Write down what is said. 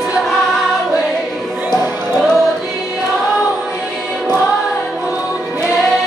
Highways. You're the only one who can.